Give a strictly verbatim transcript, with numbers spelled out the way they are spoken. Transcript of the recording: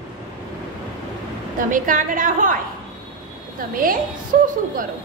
તમે કાગડા હોય તો તમે શું શું કરો?